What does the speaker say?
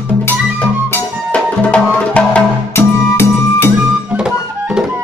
(no speech)